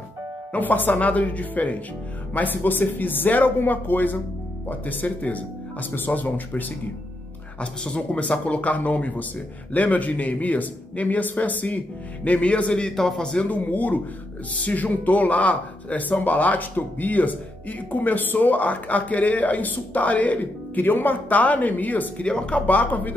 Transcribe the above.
Não faça nada de diferente. Mas se você fizer alguma coisa, pode ter certeza, as pessoas vão te perseguir. As pessoas vão começar a colocar nome em você. Lembra de Neemias? Neemias foi assim. Neemias, ele estava fazendo um muro, se juntou lá, Sambalate, Tobias, e começou a querer a insultar ele. Queriam matar Neemias, queriam acabar com a vida.